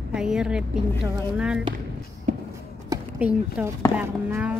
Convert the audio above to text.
Aguirre Pinto Bernal. Pinto Bernal.